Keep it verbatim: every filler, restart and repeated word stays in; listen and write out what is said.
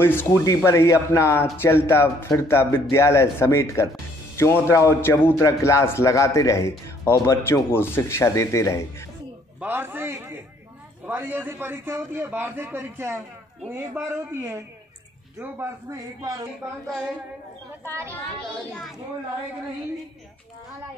Scooty पर ही अपना चलता फिरता विद्यालय समेटकर चौतरा और चबूतरा क्लास लगाते रहे और बच्चों को शिक्षा देते रहे। वार्षिक हमारी जैसी परीक्षा होती है, वार्षिक परीक्षा वो एक बार होती है, जो वर्ष में एक बार होती है। है जो लायक नहीं।